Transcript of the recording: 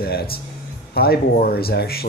That HiBore is actually